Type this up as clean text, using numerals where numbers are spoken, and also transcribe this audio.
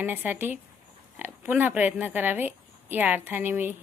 आणण्यासाठी पुन्हा प्रयत्न करावे या अर्थाने मी.